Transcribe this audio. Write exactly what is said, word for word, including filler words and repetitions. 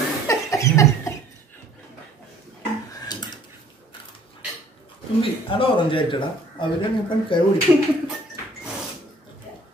തുമ്പി അത് ഓറഞ്ച് ആയിട്ടടാ, അവര് പണിക്കാർ ഓടിക്കും.